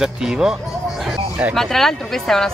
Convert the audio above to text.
Attivo. Ecco. Ma tra l'altro questa è una